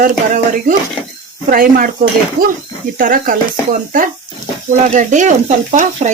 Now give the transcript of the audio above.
ಬರೋವರೆಗೂ ಫ್ರೈ ಮಾಡ್ಕೋಬೇಕು. ಈ ಥರ ಕಲಸ್ಕೊಂತ ಉಳ್ಳಾಗಡ್ಡಿ ಒಂದು ಸ್ವಲ್ಪ ಫ್ರೈ.